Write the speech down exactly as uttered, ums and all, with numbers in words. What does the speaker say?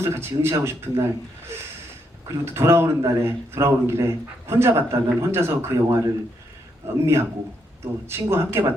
같이 응시하고 싶은 날, 그리고 또 돌아오는 날에 돌아오는 길에 혼자 봤다면 혼자서 그 영화를 음미하고 또 친구와 함께 봤.